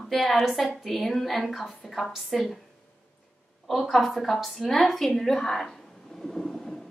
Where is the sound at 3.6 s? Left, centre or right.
Centre.